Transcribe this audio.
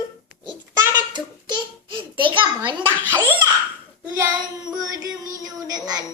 이따가 줄게. 내가 먼저 할래. 으앙, 무름이 노랑한.